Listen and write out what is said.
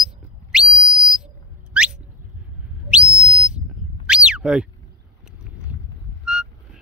Hey.